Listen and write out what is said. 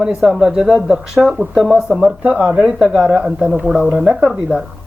ಸಾಮ್ರಾಜ್ಯದ ದಕ್ಷ, ಉತ್ತಮ, ಸಮರ್ಥ ಆಡಳಿತಗಾರ ಅಂತಾನೂ ಕೂಡ ಅವರನ್ನ ಕರೆದಿದ್ದಾರೆ.